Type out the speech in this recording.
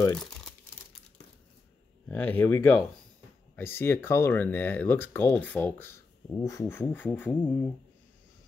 All right, here we go. I see a color in there. It looks gold, folks. Ooh, hoo, hoo, hoo, hoo.